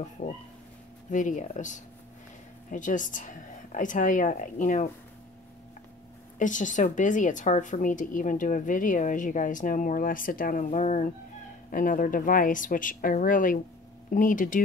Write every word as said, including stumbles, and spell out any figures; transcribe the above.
Beautiful videos. I just, I tell you, you know, it's just so busy. It's hard for me to even do a video, as you guys know, more or less sit down and learn another device, which I really need to do.